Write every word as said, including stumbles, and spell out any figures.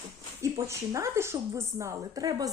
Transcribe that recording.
І починати, щоб ви знали, треба.